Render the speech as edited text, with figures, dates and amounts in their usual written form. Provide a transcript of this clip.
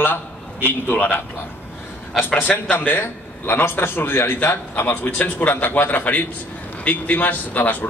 I intolerable. Expressem també la nostra solidaritat amb els 844 ferits víctimes de les